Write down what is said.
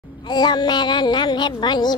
Hello, मेरा नाम है बनी।